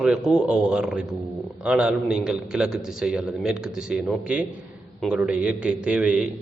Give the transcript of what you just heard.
அவ் கர்ரிபு, ஆனாலும் நீங்கள் கிழக்கு திசை அல்லது மேற்கு திசையை நோக்கி உங்களுடைய இயற்கை தேவையை